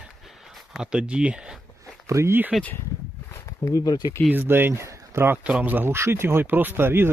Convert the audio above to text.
А тоді приїхати, вибрати якийсь день, трактором заглушити його і просто різати.